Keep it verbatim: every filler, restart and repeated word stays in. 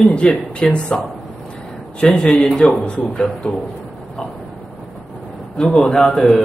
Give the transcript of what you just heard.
军警界偏少，玄学研究武术比较多。啊，如果他的。